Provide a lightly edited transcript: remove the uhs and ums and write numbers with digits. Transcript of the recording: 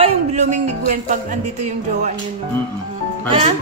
Yung blooming ni Gwen pag andito yung jowa niya, no? Mm-mm.